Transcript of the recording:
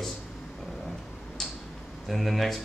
Then the next